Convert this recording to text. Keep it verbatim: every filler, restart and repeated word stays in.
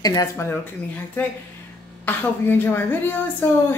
And that's my little cleaning hack today. I hope you enjoy my video. So.